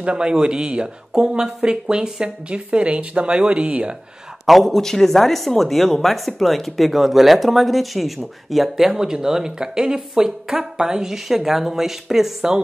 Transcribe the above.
Da maioria, com uma frequência diferente da maioria. Ao utilizar esse modelo, Max Planck, pegando o eletromagnetismo e a termodinâmica, ele foi capaz de chegar numa expressão